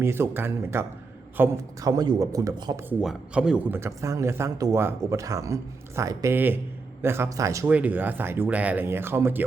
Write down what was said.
มีสุขกันเหมือนกับเขามาอยู่กับคุณแบบครอบครัวเขามาอยู่คุณเหมือนกับสร้างเนื้อสร้างตัวอุปถัมภ์สายเปย์นะครับสายช่วยเหลือสายดูแลอะไรเงี้ยเข้ามาเกี่ยว